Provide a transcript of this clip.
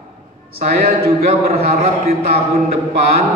Saya juga berharap di tahun depan.